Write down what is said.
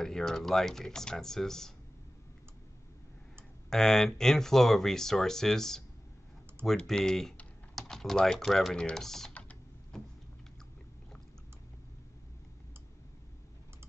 Here, like expenses. And inflow of resources would be like revenues.